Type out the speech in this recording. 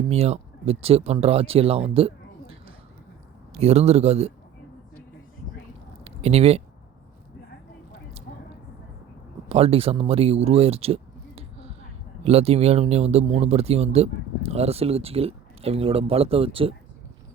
வச்சு பண்ணுற ஆட்சியெல்லாம் வந்து இருந்திருக்காது. எனிவே பாலிடிக்ஸ் அந்த மாதிரி உருவாயிருச்சு. எல்லாத்தையும் வேணும்னே வந்து மூணு பேர்த்தையும் வந்து அரசியல் கட்சிகள் அவங்களோட பலத்தை வச்சு.